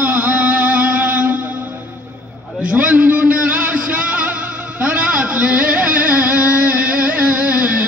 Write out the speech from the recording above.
ژوندون راشه تراتلې.